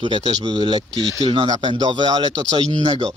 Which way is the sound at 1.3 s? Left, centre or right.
Right.